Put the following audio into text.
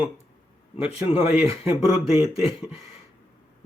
Починає бродити.